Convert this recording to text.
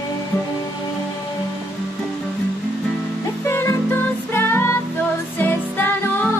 Me celo en tus brazos esta noche.